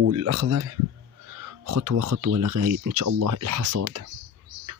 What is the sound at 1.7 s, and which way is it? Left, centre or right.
Speech, right.